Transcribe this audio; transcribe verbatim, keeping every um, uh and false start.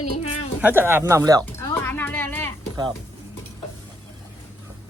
นี่ห้าว หาจากอาบน้ำแล้ว เอาอาบน้ำแล้วแหละ ครับ